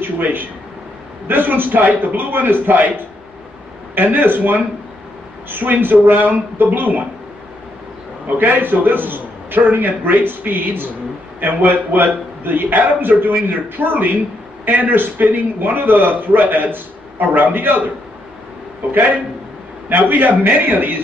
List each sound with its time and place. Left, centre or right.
0.0 s a man's voice: right
3.9 s a man's voice: right
8.4 s a man's voice: right
19.9 s a man's voice: right